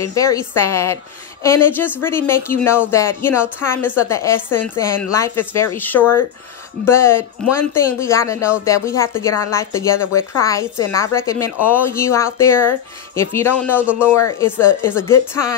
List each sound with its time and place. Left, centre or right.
0.0 s speech: centre